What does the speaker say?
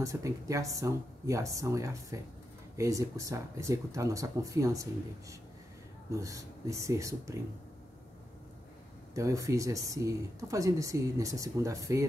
Tem que ter ação, e a ação é a fé, é executar nossa confiança em Deus, nesse Ser Supremo. Então eu fiz estou fazendo esse nessa segunda-feira.